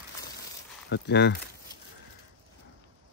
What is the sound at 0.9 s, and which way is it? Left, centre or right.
Speech, left.